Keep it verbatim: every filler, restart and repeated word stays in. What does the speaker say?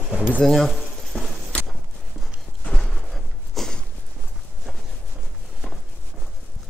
Do widzenia.